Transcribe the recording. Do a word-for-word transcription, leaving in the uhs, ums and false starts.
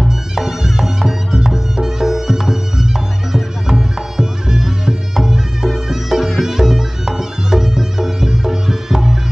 (no speech)